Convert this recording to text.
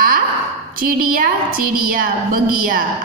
ચીડિયા ચીડિયા બગિયા.